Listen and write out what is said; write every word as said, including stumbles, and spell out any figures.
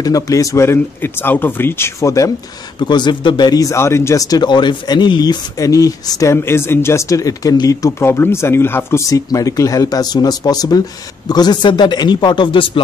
In a place wherein it's out of reach for them, because if the berries are ingested or if any leaf, any stem is ingested, it can lead to problems and you'll have to seek medical help as soon as possible, because it's said that any part of this plant